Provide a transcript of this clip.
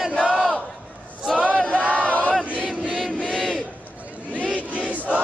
Στο λαό τη μνήμη, νίκη στο.